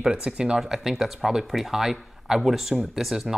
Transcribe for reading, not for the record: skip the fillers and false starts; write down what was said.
But at $16, I think that's probably pretty high. I would assume that this is not